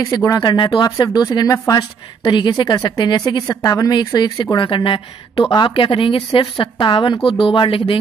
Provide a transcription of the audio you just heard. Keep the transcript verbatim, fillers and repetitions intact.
से गुणा करना है तो आप सिर्फ दो सेकंड में फास्ट तरीके से कर सकते हैं। जैसे कि सत्तावन में एक सौ एक से गुणा करना है तो आप क्या करेंगे, सिर्फ सत्तावन को दो बार लिख देंगे।